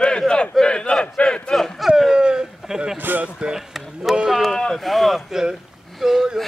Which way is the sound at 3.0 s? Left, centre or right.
Right.